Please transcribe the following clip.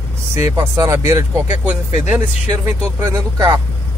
Se passar na beira de qualquer coisa fedendo, esse cheiro vem todo para dentro do carro.